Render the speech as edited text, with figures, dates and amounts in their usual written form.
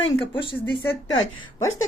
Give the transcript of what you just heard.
По 65. Бачите,